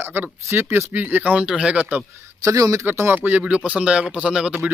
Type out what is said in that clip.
अगर CPSP account रहेगा तब। चलिए उम्मीद करता हूँ आपको ये वीडियो पसंद आएगा। पसंद आएगा तो वीडियो।